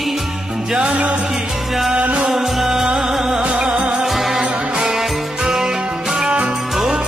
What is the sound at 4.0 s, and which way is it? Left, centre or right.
Music, centre.